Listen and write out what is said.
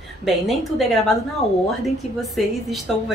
Bem, nem tudo é gravado na ordem que vocês estão vendo.